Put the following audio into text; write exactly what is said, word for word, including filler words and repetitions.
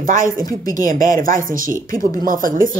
Advice and people be getting bad advice and shit. People be motherfucking listening.